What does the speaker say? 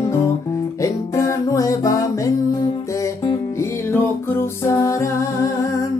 Entra nuevamente y lo cruzarán.